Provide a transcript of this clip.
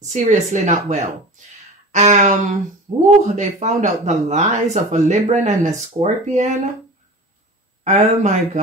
Seriously not well. Ooh, they found out the lies of a Libran and a Scorpion. Oh my